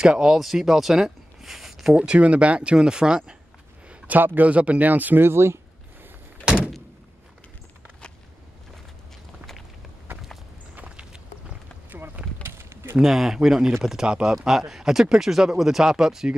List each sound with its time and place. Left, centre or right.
0.0 s speech: centre
2.0 s speech: right
4.2 s speech: right
4.5 s speech: right
5.2 s speech: right
6.4 s door: centre
12.4 s a sound: right
13.0 s speech: centre